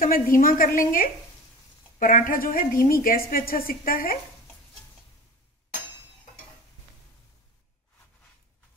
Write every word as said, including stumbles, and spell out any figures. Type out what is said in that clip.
समय धीमा कर लेंगे। पराठा जो है धीमी गैस पे अच्छा सिकता है।